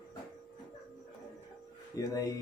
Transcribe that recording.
Yun ay.